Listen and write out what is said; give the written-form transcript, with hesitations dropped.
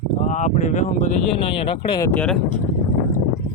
આપણી વેહું બધી છે ને અહીંયા રખડે છે અત્યારે.